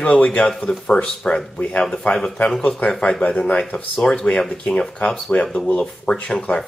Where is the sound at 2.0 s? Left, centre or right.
Centre.